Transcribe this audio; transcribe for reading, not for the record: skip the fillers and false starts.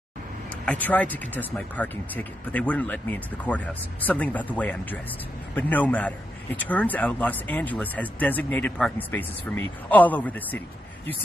I tried to contest my parking ticket, but they wouldn't let me into the courthouse. Something about the way I'm dressed. But no matter. It turns out Los Angeles has designated parking spaces for me all over the city. You see,